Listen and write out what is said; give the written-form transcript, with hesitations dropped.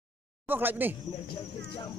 Boh klai ni.